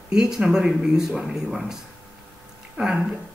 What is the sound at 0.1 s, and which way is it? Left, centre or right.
Speech, centre.